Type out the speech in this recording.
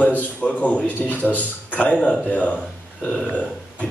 Es ist vollkommen richtig, dass keiner der